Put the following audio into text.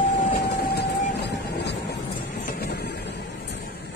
(no speech)